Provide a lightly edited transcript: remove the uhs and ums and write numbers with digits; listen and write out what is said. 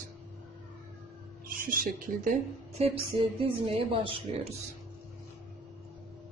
Şu şekilde tepsiye dizmeye başlıyoruz.